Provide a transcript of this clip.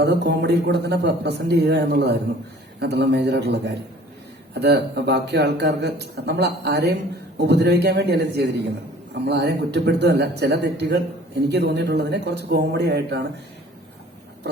അത് കോമഡിയിൽ കൂടെ തന്നെ പ്രസന്റ് ചെയ്യുക എന്നുള്ളതായിരുന്നു അതിനുള്ള മേജറായിട്ടുള്ള കാര്യം. അത് ബാക്കി ആൾക്കാർക്ക്, നമ്മൾ ആരെയും ഉപദ്രവിക്കാൻ വേണ്ടിയല്ല ഇത് ചെയ്തിരിക്കുന്നത്, നമ്മൾ ആരെയും കുറ്റപ്പെടുത്തുകയല്ല. ചില തെറ്റുകൾ എനിക്ക് തോന്നിയിട്ടുള്ളതിനെ കുറച്ച് കോമഡി ആയിട്ടാണ്.